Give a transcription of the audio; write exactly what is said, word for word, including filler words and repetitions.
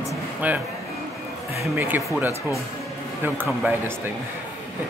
Yeah, make your food at home. Don't come buy this thing.